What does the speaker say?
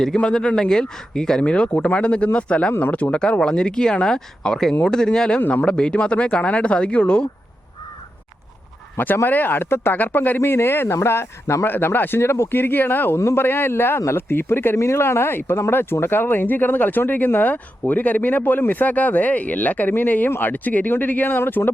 ശരിക്കും പറഞ്ഞിട്ടുണ്ടെങ്കിൽ ഈ കരിമീനുകൾ കൂട്ടമായിട്ട് നിൽക്കുന്ന സ്ഥലം നമ്മുടെ ചൂണ്ടക്കാർ വളഞ്ഞിരിക്കുകയാണ്. അവർക്ക് എങ്ങോട്ട് തിരിഞ്ഞാലും നമ്മുടെ ബെയ്റ്റ് മാത്രമേ കാണാനായിട്ട് സാധിക്കുകയുള്ളൂ. മച്ചന്മാരെ, അടുത്ത തകർപ്പൻ കരിമീനെ നമ്മുടെ അശ്വിൻ ചേട്ടൻ പൊക്കിയിരിക്കുകയാണ്. ഒന്നും പറയാനില്ല, നല്ല തീപ്പൊരി കരിമീനുകളാണ് ഇപ്പം നമ്മുടെ ചൂണ്ടക്കാർ റേഞ്ചിൽ കിടന്ന് കളിച്ചുകൊണ്ടിരിക്കുന്നത്. ഒരു കരിമീനെ പോലും മിസ്സാക്കാതെ എല്ലാ കരിമീനെയും അടിച്ചു കയറ്റിക്കൊണ്ടിരിക്കുകയാണ് നമ്മുടെ ചൂണ്ട.